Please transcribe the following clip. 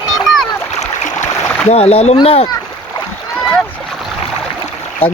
Na, lalom na.